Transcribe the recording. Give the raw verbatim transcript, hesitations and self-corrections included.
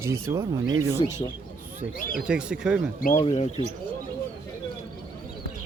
Cinsi var mı? Neydi o? Sussex var. Sussex. Ötekisi köy mü? Mavi ya köy.